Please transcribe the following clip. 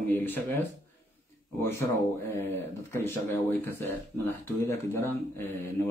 La shaqeeyas Aboosharow dadka la shaqeeya way kase madaxtooyada ka jaraan.